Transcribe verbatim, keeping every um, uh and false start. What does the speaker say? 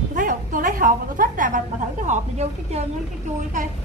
Tôi thấy tôi lấy hột mà tôi thích là bà, bà thử cái hộp này vô cái chân cái chui coi.